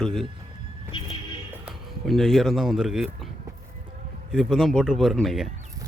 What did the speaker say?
இருக்குது. கொஞ்சம் ஈரம் தான் வந்திருக்கு. இது இப்போ தான் போட்டிருப்பாருன்னு நினைக்கிறேன்.